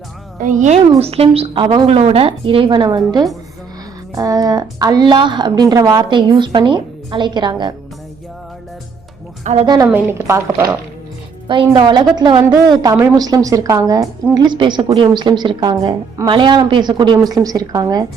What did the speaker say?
ஏன் முஸ்லிம்ஸ் அவங்களோட இறைவனை வந்து அல்லாஹ் அப்படின்ற வார்த்தையை யூஸ் பண்ணி அழைக்கிறாங்க, அதை தான் நம்ம இன்னைக்கு பார்க்க போகிறோம். இப்போ இந்த உலகத்தில் வந்து தமிழ் முஸ்லிம்ஸ் இருக்காங்க, இங்கிலீஷ் பேசக்கூடிய முஸ்லிம்ஸ் இருக்காங்க, மலையாளம் பேசக்கூடிய முஸ்லிம்ஸ் இருக்காங்க.